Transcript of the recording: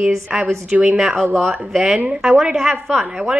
I was doing that a lot then. I wanted to have fun. I wanted